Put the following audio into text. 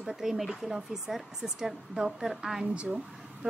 ആശുപത്രി medical officer sister doctor Anjo.